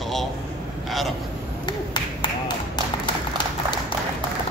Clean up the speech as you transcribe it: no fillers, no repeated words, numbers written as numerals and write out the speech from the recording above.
Call Adam.